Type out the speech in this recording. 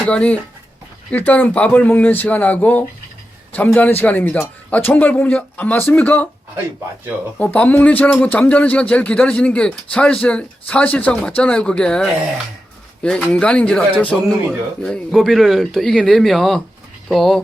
시간이 일단은 밥을 먹는 시간하고 잠자는 시간입니다. 아, 총괄 보면 안 맞습니까? 아이, 맞죠. 밥 먹는 시간하고 잠자는 시간 제일 기다리시는 게 사실상 맞잖아요, 그게. 예, 인간인지라 어쩔 수 없는 거예요. 예, 고비를 또 이겨내면 또.